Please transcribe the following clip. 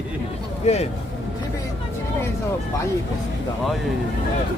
예, TV에서 많이 봤습니다. 아, 예, 예.